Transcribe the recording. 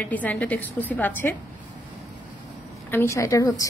ডিজাইনটা তো এক্সক্লুসিভ আছে। আমি শাড়িটার হচ্ছে।